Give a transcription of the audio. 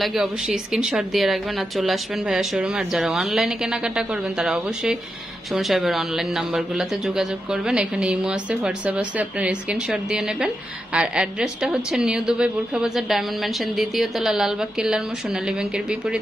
লাগে অবশ্যই স্ক্রিনশট দিয়ে রাখবেন আর চলে আসবেন ভাইয়া শোরুমে। আর যারা অনলাইনে কেনাকাটা করবেন তারা অবশ্যই সুমন সাহেবের অনলাইন নাম্বারগুলোতে যোগাযোগ করবেন। এখানে ইমো আছে, হোয়াটসঅ্যাপ আছে, আপনার স্ক্রিনশট দিয়ে নেবেন। আর অ্যাড্রেসটা হচ্ছে নিউ দুবাই বুরখা বাজার, ডায়মন্ড ম্যানশন, দ্বিতীয় তলা, লালবাগ কেল্লার মোড়, সোনালী ব্যাংকের বিপরীত।